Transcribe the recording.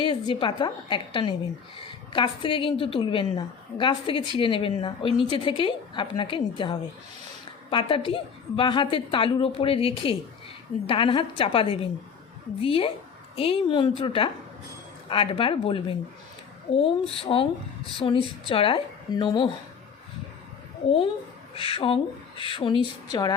যে পাতা একটা নেবেন, গাছ থেকে কিন্তু তুলবেন না, গাছ থেকে ছিঁড়ে নেবেন না, ওই নিচে থেকেই আপনাকে নিতে হবে। পাতাটি বাঁ হাতের তালুর ওপরে রেখে ডান হাত চাপা দেবেন, দিয়ে এই মন্ত্রটা 8বার বলবেন। ওম সং শনিশ্চরায় নমঃ, ওম সং শনিশ্চরায়।